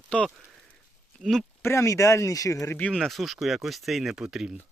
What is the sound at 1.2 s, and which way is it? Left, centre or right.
Speech, centre.